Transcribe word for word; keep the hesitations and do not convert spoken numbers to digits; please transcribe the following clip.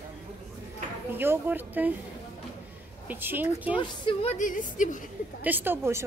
Йогурты, печеньки. Кто ж сегодня не снимает? Ты что будешь?